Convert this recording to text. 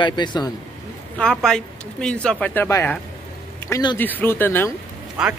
Aí pensando, ah, rapaz, os meninos só faz trabalhar e não desfruta não.